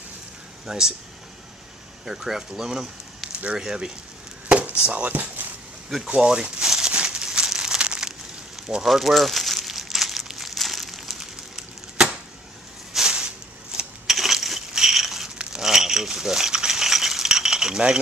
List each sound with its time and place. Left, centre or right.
0.7 s speech: centre
2.0 s speech: centre; by 5.5 s right
6.0 s speech: centre
6.9 s crumpling: right
8.8 s crumpling: centre
12.0 s a sound: centre
14.0 s crushing: centre
15.5 s a sound: centre